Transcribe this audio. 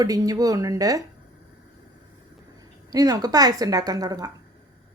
പൊടിഞ്ഞു പോകുന്നുണ്ട്. ഇനി നമുക്ക് പായസം ഉണ്ടാക്കാൻ തുടങ്ങാം.